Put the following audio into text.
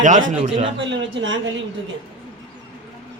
யார் செஞ்சு கொடுத்தா? சின்ன பையில வச்சு நான் கழுவி விட்டுருக்கேன்.